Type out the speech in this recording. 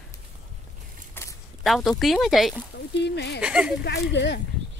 Đâu tổ kiến hả chị? Tổ chim nè, trên cây kìa.